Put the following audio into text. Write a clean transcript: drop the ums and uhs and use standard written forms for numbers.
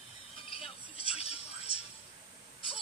Now for the tricky part.